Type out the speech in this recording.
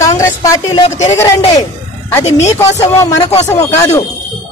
కాంగ్రెస్ పార్టీలోకి తిరిగి రండి. అది మీకోసమో మన కోసమో కాదు.